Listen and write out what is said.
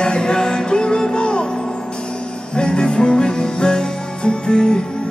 Tout le monde. And if we're really meant to be.